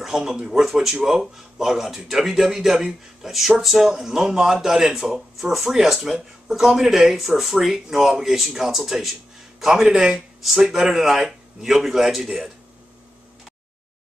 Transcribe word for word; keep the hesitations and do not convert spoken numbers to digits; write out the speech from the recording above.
Your home will be worth what you owe. Log on to w w w dot short sale and loan mod dot info for a free estimate, or call me today for a free, no obligation consultation. Call me today, sleep better tonight, and you'll be glad you did.